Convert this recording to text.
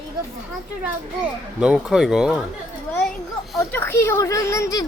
이거 사주라고. 너무 커 이거. 왜 이거 어떻게 열었는지.